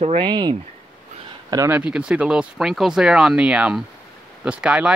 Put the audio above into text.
To rain. I don't know if you can see the little sprinkles there on the skylight.